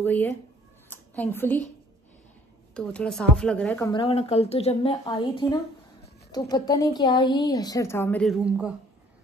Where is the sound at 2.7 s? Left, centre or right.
Centre.